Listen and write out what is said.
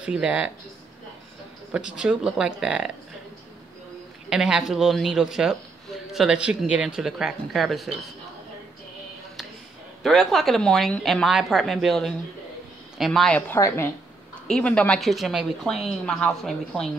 See that? But the tube look like that. And it has a little needle tip so that you can get into the crack and crevices. 3 o'clock in the morning in my apartment building, in my apartment, even though my kitchen may be clean, my house may be clean.